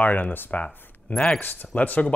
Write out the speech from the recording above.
On this path. Next, let's talk about